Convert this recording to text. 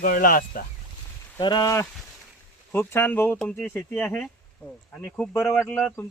गळला असता. तर खूप छान भाऊ तुमची शेती आहे आणि खूप बरं वाटलं.